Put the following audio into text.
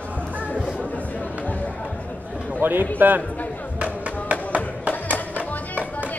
残り1分。